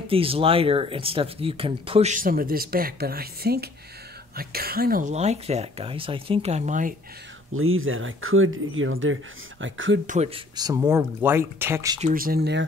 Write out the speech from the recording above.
These lighter and stuff, you can push some of this back, but I think I kind of like that, guys. I think I might leave that. I could, you know, there, I could put some more white textures in there.